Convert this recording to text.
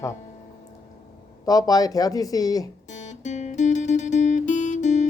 ครับ ต่อไปแถวที่ 4